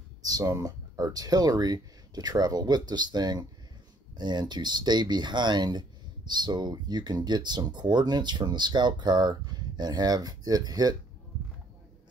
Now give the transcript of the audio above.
Some artillery to travel with this thing and to stay behind so you can get some coordinates from the scout car and have it hit.